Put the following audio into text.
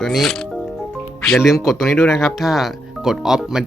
ตัวนี้ อย่าลืมกดตรงนี้ด้วยนะครับ ถ้ากด off มัน